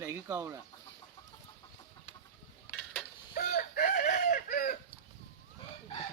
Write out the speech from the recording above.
ได้คือเก่าล่ะ